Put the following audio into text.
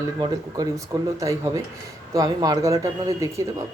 Model cooker use করলেও তাই হবে। তো আমি মারগালাটা আপনাদের দেখিয়ে দেবো।